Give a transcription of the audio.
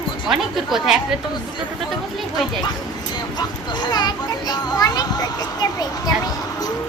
অনেক দূর কোথায়? একটা তো দুটো টোটোতে বসলেই হয়ে যায় তো। না, অনেক টোটোতে পেয়েছি আমি।